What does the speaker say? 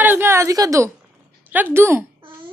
रख दूँ, राधिका दो रख दूँ।